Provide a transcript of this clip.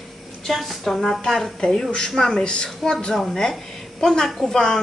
Ciasto natarte już mamy schłodzone. Ponakuwałam.